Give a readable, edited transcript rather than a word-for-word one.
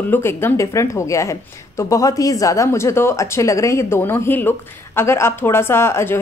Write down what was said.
Look एकदम different हो गया है। तो बहुत ही ज़्यादा मुझे तो अच्छे लग रहे हैं ये दोनों ही लुक। अगर आप थोड़ा सा जो